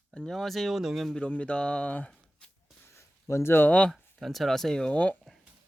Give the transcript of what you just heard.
안녕하세요, 농현비로입니다. 먼저 관찰하세요.